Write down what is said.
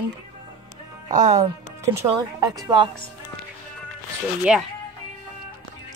Controller, Xbox. So yeah.